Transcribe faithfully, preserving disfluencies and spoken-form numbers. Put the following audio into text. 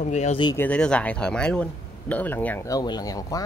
Không như lờ giê kia dây nó dài thoải mái luôn, đỡ phải lằng nhằng, ông phải lằng nhằng quá.